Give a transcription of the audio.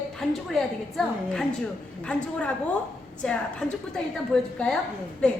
반죽을 해야 되겠죠? 네. 반죽을 하고, 자, 반죽부터 일단 보여줄까요? 네. 네.